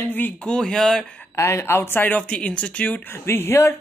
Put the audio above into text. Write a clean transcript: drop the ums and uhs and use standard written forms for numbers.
We go here and outside of the institute, we hear.